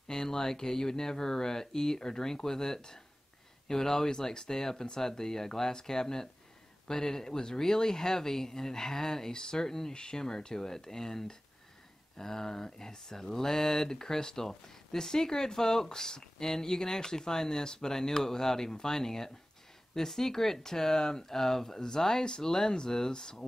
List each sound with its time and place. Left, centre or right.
0.1 s speech: left